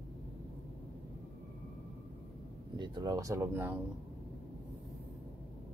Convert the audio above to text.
Dito lang ako sa loob ng